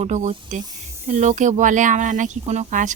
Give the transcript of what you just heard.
করতে। তো লোকে বলে আমরা নাকি কোনো কাজ।